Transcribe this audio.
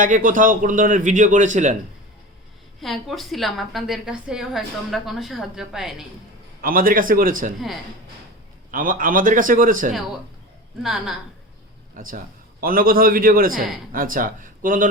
আগে কোথাও কোন ধরনের ভিডিও করেছিলেন? হ্যাঁ, করছিলাম। আপনাদের কাছেই হয়তো আমরা কোনো সাহায্য পাইনি। আমাদের কাছে করেছেন? হ্যাঁ। আমাদের কাছে করেছেন? হ্যাঁ, না না। আচ্ছা, অন্য কোথাও ভিডিও করেছেন? হ্যাঁ। আচ্ছা, কোন ধরনের।